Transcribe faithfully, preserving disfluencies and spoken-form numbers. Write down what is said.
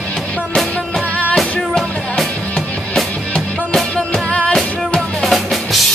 My, my, my, my, Sharona. My, my, my, my, Sharona.